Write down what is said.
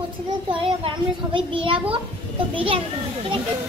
চলো এবার আমরা সবাই বেরাবো, তো বেরিয়ে আমি তোমাদেরকে।